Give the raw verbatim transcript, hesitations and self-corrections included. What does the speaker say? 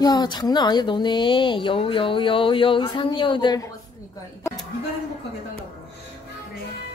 야, 장난 아니다, 너네. 여우, 여우, 여우, 여우, 상여우들. 먹었으니까 네가 행복하게 해달라고. 그래.